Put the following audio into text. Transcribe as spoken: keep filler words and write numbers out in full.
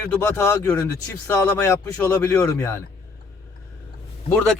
Duba daha göründü. Çift sağlama yapmış olabiliyorum yani. Buradaki